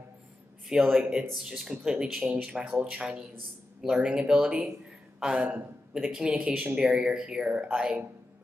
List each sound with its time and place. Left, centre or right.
0.7 s speech: centre
5.9 s speech: centre
6.2 s speech: right